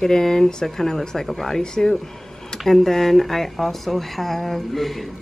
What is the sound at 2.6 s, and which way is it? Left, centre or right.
A woman's voice, centre.